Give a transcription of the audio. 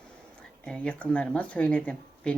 Yakınlarıma söyledim.